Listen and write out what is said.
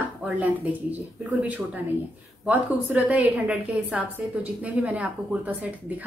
और लेंथ देख लीजिए, बिल्कुल भी छोटा नहीं है, बहुत खूबसूरत है 800 के हिसाब से। तो जितने भी मैंने आपको कुर्ता सेट दिखा।